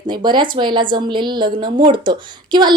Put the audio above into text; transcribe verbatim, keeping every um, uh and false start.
नाही. बऱ्याच वेळेला जमलेलं लग्न मोडतं किंवा.